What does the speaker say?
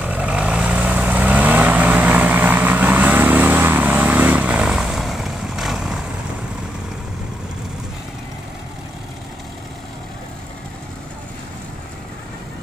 (no speech)